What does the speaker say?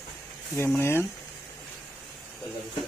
Lagay mo na yan.